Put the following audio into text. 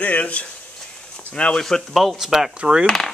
It is. So now we put the bolts back through.